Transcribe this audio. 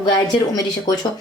ગાજર ઉમેરી શકો છો.